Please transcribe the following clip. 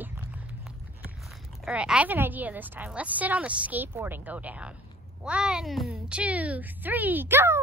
All right, I have an idea this time. Let's sit on the skateboard and go down. 1, 2, 3, go!